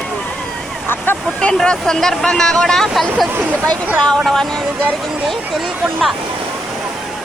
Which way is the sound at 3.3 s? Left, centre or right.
Right.